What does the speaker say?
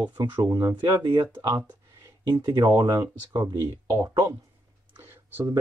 Funktionen, för jag vet att integralen ska bli 18. Så det